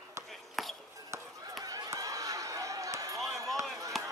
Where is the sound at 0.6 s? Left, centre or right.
Centre.